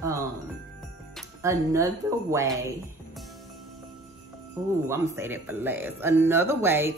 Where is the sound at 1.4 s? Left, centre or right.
Centre.